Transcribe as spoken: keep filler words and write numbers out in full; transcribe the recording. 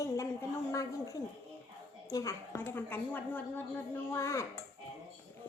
และมันก็นุ่มมากยิ่งขึ้น เนี่ยค่ะ เราจะทำการนวดนวดนวดนวดนวด